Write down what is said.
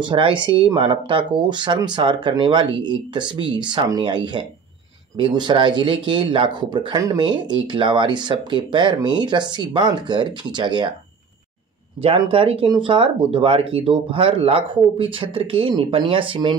बेगूसराय से मानवता को शर्मसार करने वाली एक तस्वीर सामने आई है। बेगूसराय जिले के लाखों प्रखंड में एक लावारिस शव के पैर में रस्सी बांधकर खींचा गया। जानकारी के अनुसार बुधवार की दोपहर लाखों ओपी क्षेत्र के निपनिया सीमेंट।